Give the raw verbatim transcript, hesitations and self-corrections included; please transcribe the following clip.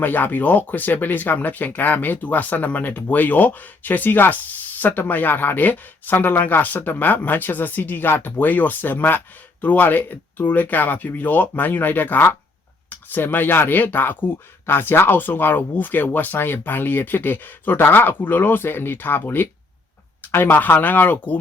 မှတ်ရပြီးတော့ Crystal Palace ကမနက်ဖြန်ကန်ရမယ်သူကဆယ့်နှစ်မှတ်နဲ့တပွဲလျော့ Chelsea ကဆယ့်တစ်မှတ်ရထားတယ်။ Sunderland ကဆယ့်တစ်မှတ် Manchester City ကတပွဲလျော့ဆယ်မှတ်သူတို့ကလည်းသူတို့လည်းကန်မှာဖြစ်ပြီးတော့ Man United ကဆယ်မှတ်ရတယ်ဒါအခုဒါဇယားအောက်ဆုံးကတော့ Wolves က West Ham ရဲ့ Burnley ရဲ့ဖြစ်တယ်ဆိုတော့ဒါကအခုလောလောဆယ်အနေထားပေါ့လေ။အဲ့မှာဟာလန်ကတော့ဂိုး